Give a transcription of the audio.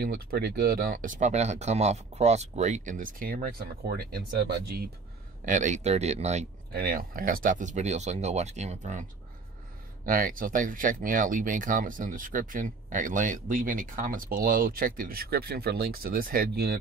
Looks pretty good. It's probably not gonna come off across great in this camera because I'm recording inside my Jeep at 8:30 at night. Anyhow, I gotta stop this video so I can go watch Game of Thrones. Alright, so thanks for checking me out. Leave any comments in the description. Alright, leave any comments below. Check the description for links to this head unit.